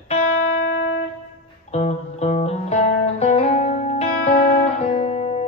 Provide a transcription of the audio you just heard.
(no speech)